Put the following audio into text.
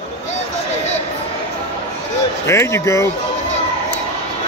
There you go.